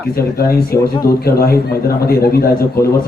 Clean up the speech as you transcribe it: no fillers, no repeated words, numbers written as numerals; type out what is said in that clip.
या ठिकाणी शेवटचे दोन खेळाडू आहेत मैदानामध्ये. रवी दायचं खोलवर.